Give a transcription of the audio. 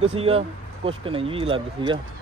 سیگا، کچھ کو نہیں وی الگ سیگا۔